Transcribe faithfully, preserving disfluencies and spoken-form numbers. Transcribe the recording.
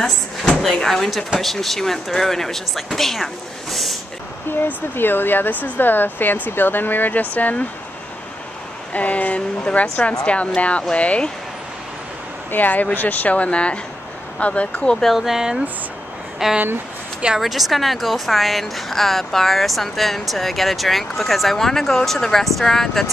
Like I went to push and she went through and it was just like bam. Here's the view. Yeah, this is the fancy building we were just in. And the restaurant's down that way. Yeah, I was just showing that. All the cool buildings. And yeah, we're just gonna go find a bar or something to get a drink because I wanna go to the restaurant that's